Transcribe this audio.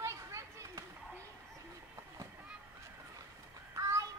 Like ripped it.